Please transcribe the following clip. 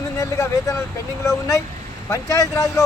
నెలలుగా వేతనాలు పెండింగ్లో ఉన్నాయి. పంచాయతీరాజ్లో.